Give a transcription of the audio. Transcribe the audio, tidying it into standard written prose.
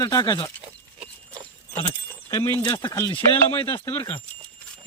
टाकायचा. आता कमी आणि जास्त खाल्ली शेळ्याला माहीत असते बरं का.